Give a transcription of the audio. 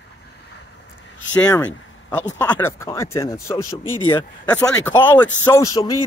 Sharing a lot of content on social media. That's why they call it social media.